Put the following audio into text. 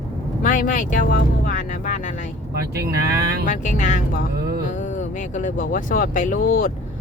ไม่เจ้าว่าเมื่อวานนะบ้านอะไร บ้านเจ้งนาง บ้านแก้งนางบอก เออ เออ แม่ก็เลยบอกว่าสอดไปโลด